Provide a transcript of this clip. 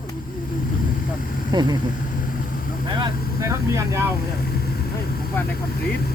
ไหนว่าในรถมีอันยาวไม่ใช่เหรอ เฮ้ยผมว่าในคอนกรีต